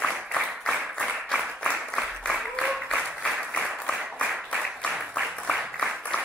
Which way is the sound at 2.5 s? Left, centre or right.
Centre.